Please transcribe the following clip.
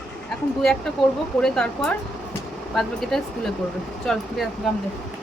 এখন দু একটা করবো, করে তারপর বাদ বাকিটা স্কুলে করবে। চল গাম দে।